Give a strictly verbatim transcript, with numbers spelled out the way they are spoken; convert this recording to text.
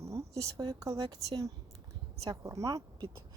Зі своєї колекції. Ця хурма під